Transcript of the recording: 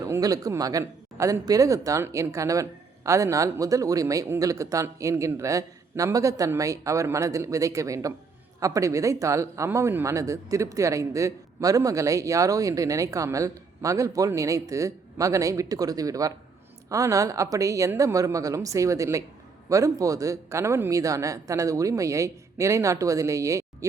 உங்களுக்கு மகன், அதன் பிறகுதான் என் கணவன், அதனால் முதல் உரிமை உங்களுக்குத்தான் என்கின்ற நம்பகத்தன்மை அவர் மனதில் விதைக்க வேண்டும். அப்படி விதைத்தால் அம்மாவின் மனது திருப்தி அடைந்து மருமகளை யாரோ என்று நினைக்காமல் மகள் போல் நினைத்து மகனை விட்டு கொடுத்து விடுவார். ஆனால் அப்படி எந்த மருமகளும் செய்வதில்லை. வரும்போது கணவன் மீதான தனது உரிமையை நிலைநாட்டுவதிலேயே.